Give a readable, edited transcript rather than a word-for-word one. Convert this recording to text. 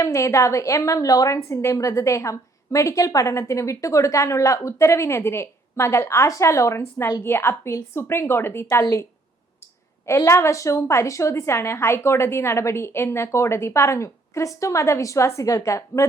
നേതാവ് MM ലോറൻസിന്റെ മൃതദേഹം medical പഠനത്തിന് വിട്ടുകൊടുക്കാനുള്ള ഉത്തരവിനെതിരെ മകൾ ആശ ലോറൻസ് നൽകിയ അപ്പീൽ സുപ്രീം കോടതി തള്ളി. എല്ലാ വശവും പരിശോധിച്ചാണ് ഹൈക്കോടതി നടപടി എന്ന് കോടതി പറഞ്ഞു. ക്രിസ്തുമത വിശ്വാസികൾക്ക്